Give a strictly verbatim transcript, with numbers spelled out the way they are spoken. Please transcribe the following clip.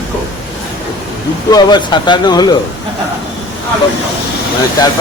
দুটো আবার সাতান্ন হলো, মানে চার।